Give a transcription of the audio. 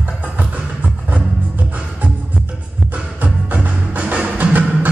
(no speech)